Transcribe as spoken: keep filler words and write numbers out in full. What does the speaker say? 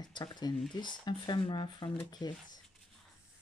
I tucked in this ephemera from the kit.